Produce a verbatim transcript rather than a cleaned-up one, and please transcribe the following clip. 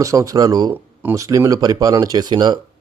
సంవత్సరాలు ముస్లింలు పరిపాలన చేసిన.